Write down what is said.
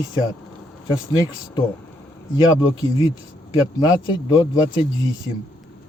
Часник 100. Яблуки від 15 до 28.